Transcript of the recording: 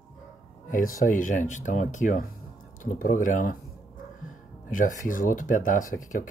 É isso aí, gente. Então aqui, ó, tô no programa. Já fiz o outro pedaço aqui, que é o